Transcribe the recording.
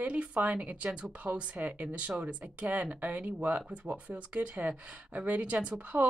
Really finding a gentle pulse here in the shoulders. Again, only work with what feels good here. A really gentle pulse.